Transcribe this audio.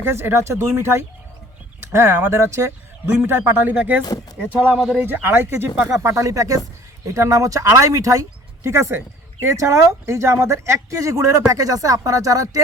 Package, এটা হচ্ছে দুই মিঠাই। হ্যাঁ, আমাদের হচ্ছে দুই মিঠাই পাটালি প্যাকেজ। এছাড়া আমাদের এই যে 2.5 কেজি পাটালি প্যাকেজ, এটার নাম হচ্ছে আড়াই মিঠাই, ঠিক আছে। এছাড়াও এই যে আমাদের 1 কেজি গুড়েরও প্যাকেজ আছে। আপনারা যারা